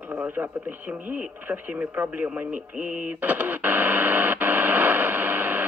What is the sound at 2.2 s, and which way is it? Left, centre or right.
Radio, right.